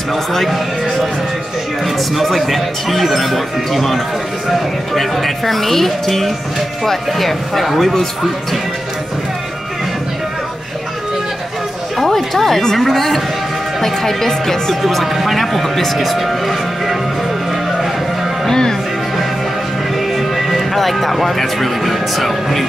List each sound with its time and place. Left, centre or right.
0.1 s speech: centre
1.9 s speech: centre
12.0 s speech: centre
14.8 s speech: centre
16.0 s music: centre
18.5 s speech: centre
20.0 s music: centre
21.4 s speech: centre